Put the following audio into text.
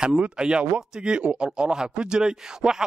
Maxamuud ayaa wakhtigii uu ololaha ku jiray waxa.